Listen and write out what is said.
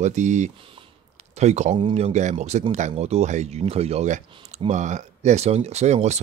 一啲推廣咁樣嘅模式，咁但係我都係婉拒咗嘅。咁啊，因為所以我。